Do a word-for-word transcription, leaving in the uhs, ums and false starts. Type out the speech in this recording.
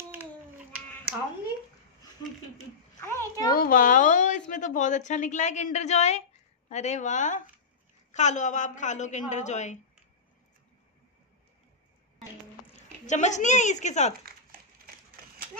खाऊंगी। ओ वाह, इसमें तो बहुत अच्छा निकला है किंडर जॉय। अरे वाह, खा लो अब आप, खा लो किंडर जॉय। चम्मच नहीं आई इसके साथ?